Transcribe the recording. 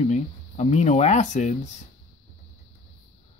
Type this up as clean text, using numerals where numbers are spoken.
Amino acids.